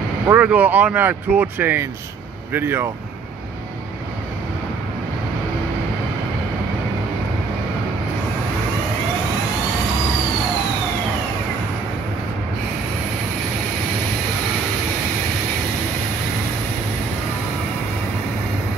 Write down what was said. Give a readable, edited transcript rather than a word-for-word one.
We're gonna do an automatic tool change video.